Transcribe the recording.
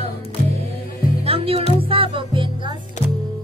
Nangniu lungsabo pen gasu.